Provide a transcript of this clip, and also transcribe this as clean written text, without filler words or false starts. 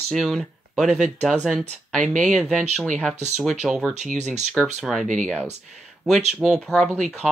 Soon, but if it doesn't, I may eventually have to switch over to using scripts for my videos, which will probably